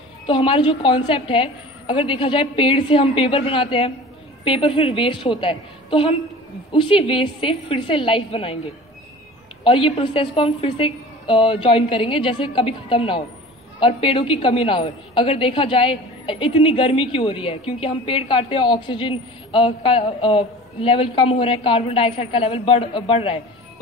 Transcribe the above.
तो हमारा जो कॉन्सेप्ट है, अगर देखा जाए पेड़ से हम पेपर बनाते हैं, पेपर फिर वेस्ट होता है, तो हम उसी वेस्ट से फिर से लाइफ बनाएंगे और ये प्रोसेस को हम फिर से ज्वाइन करेंगे जैसे कभी ख़त्म ना हो और पेड़ों की कमी ना हो। अगर देखा जाए इतनी गर्मी क्यों हो रही है, क्योंकि हम पेड़ काटते हैं, ऑक्सीजन का लेवल कम हो रहा है, कार्बन डाइऑक्साइड का लेवल बढ़ रहा है।